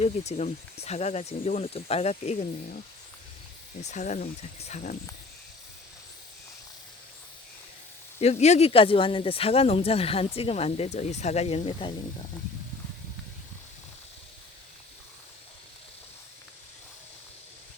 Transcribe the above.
여기 지금 사과가 지금 요거는 좀 빨갛게 익었네요. 사과 농장에 사과입니다. 여기까지 왔는데 사과 농장을 안 찍으면 안 되죠. 이 사과 열매 달린 거.